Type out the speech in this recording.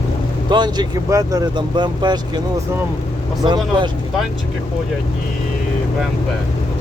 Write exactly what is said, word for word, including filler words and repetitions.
Танчики, бетери, там БМПшки, ну, в основному Особливо БМПшки. Танчики ходять і Б М П.